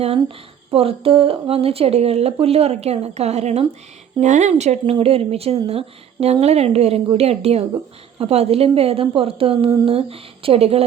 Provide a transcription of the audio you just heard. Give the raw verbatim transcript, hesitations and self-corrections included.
ഞാൻ പുറത്ത് വന്ന് ചെടികളിലെ പുല്ല് പറിക്കുകയാണ്. കാരണം ഞാൻ അനുചേട്ടനും കൂടി ഒരുമിച്ച് നിന്നാൽ ഞങ്ങൾ രണ്ടുപേരും കൂടി അടിയാകും. അപ്പോൾ അതിലും ഭേദം പുറത്ത് വന്ന് നിന്ന് ചെടികൾ.